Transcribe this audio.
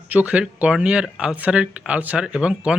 চোখের কর্নিয়ার আলসার এবং।